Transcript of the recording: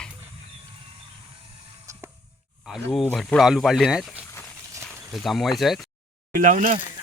आलू भरपूर आलू पाडले नाहीत, ते जमवायचे आहेत. लाव ना.